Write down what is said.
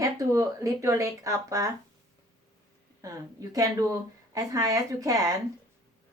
Have to lift your leg up. You can do as high as you can.